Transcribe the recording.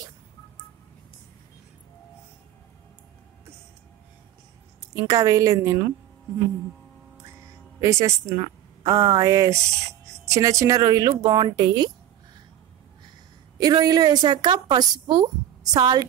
ఇంకా వేయలేదు నేను, వేసేస్తున్నా. ఎస్, చిన్న చిన్న రొయ్యలు బాగుంటాయి. ఈ రొయ్యలు వేసాక పసుపు, సాల్ట్.